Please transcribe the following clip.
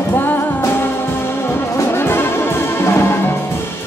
Wow.